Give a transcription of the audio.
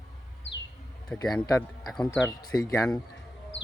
তা জ্ঞানটা এখন তো আর সেই জ্ঞান।